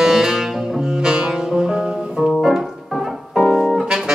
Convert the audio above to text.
(no speech)